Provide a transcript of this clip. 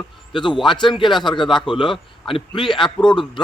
त्याचं वाचन केल्यासारखं दाखवलं आणि प्री अप्रूव्ड.